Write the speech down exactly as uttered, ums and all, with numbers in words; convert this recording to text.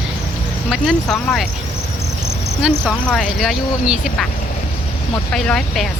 หมดเงินสองร้อย เงินสองร้อยเหลืออยู่ยี่สิบบาท หมดไปร้อยแปด